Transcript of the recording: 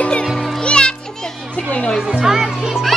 Let's get some tickly noises from.